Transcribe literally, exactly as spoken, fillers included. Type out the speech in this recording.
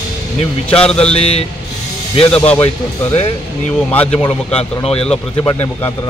ನೀವು ವಿಚಾರದಲ್ಲಿ ಭೇದ ಭಾವ ಇತ್ತು ಅಂತಂದರೆ ನೀವು ಮಾಧ್ಯಮಗಳ ಮುಖಾಂತರನೋ ಎಲ್ಲೋ ಪ್ರತಿಭಟನೆ ಮುಖಾಂತರ.